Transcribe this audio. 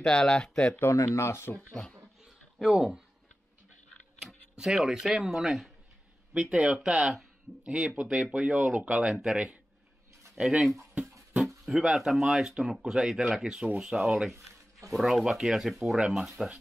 Pitää lähteä tonne nassuttaa. Juu. Se oli semmonen video tää Hiiputiipun joulukalenteri. Ei sen hyvältä maistunut, kun se itselläkin suussa oli, kun rouva kielsi puremasta.